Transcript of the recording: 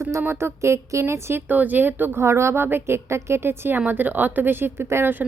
মতো কেক কিনেছি। তো যেহেতু ঘরোয়াভাবে কেকটা কেটেছি, আমাদের অত বেশি প্রিপারেশন।